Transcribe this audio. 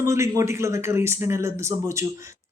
മുതൽ ഇങ്ങോട്ടേക്കുള്ളതൊക്കെ റീസണിങ് എല്ലാം എന്ത് സംഭവിച്ചു?